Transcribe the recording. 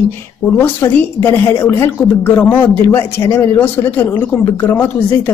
والوصفه دي ده أنا هقولها لكم بالجرامات دلوقتي، هنعمل الوصفة دلوقتي هنقول لكم بالجرامات وازاي.